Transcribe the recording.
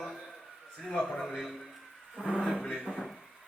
Cinema படங்களில், யூடியூப்களில்.